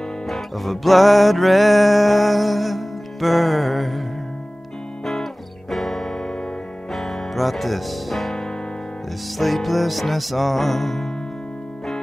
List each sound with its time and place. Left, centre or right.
0.3 s music: centre
5.0 s music: centre
9.4 s music: centre